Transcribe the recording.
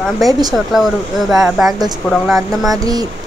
Baby ஷவருக்குலாம் ஒரு bangles போடுவாங்களா, அந்த மாதிரி.